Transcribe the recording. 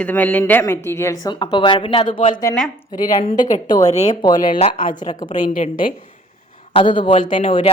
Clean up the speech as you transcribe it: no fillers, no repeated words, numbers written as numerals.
മെല്ലിന്റെ മെറ്റീരിയൽസും. അപ്പോൾ പിന്നെ അതുപോലെ തന്നെ ഒരു 2 കെട്ട് ഒരേപോലെയുള്ള അജ്രക്ക് പ്രിന്റ് ഉണ്ട്. അതുപോലെ തന്നെ ഒരു